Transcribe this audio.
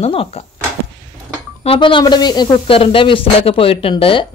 നോക്കാം. അപ്പോൾ നമ്മുടെ കുക്കറിന്റെ വിസിലൊക്കെ പോയിട്ടുണ്ട്.